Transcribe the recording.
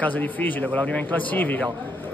Casa difficile con la prima in classifica.